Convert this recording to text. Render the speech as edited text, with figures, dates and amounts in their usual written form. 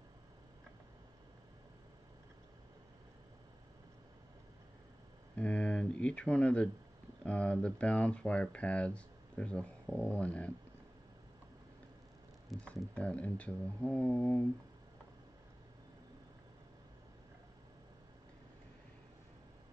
And each one of the balance wire pads, there's a hole in it. You sink that into the hole.